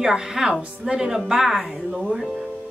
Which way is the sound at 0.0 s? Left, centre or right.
Centre.